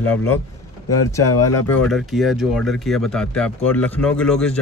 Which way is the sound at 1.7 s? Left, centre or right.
Centre.